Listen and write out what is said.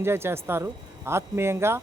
Enjoy చేస్తారు ఆత్మీయంగా.